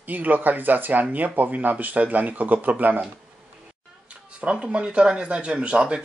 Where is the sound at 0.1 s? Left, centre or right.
Right.